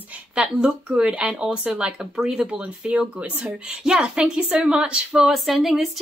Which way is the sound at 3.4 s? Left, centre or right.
Centre.